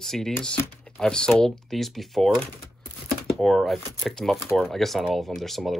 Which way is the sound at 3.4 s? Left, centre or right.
Centre.